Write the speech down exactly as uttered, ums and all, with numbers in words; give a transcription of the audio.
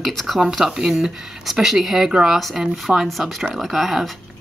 It gets clumped up in especially hair grass and fine substrate like I have.